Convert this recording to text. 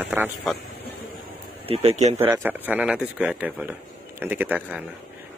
Transport. Di bagian barat sana nanti juga ada bolo. Nanti kita ke sana.